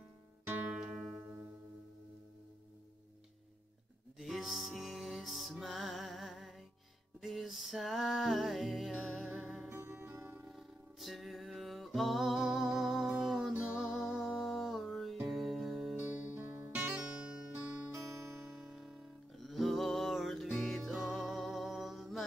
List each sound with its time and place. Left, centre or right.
0.7 s music: centre
1.2 s music: right
4.2 s music: centre
9.7 s music: right
10.4 s music: centre
16.3 s music: right
16.7 s music: centre